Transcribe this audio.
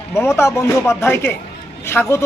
মমতা বন্দ্যোপাধ্যায়কে স্বাগত।